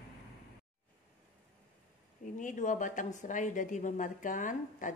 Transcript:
Ini 2 batang serai udah dimemarkan.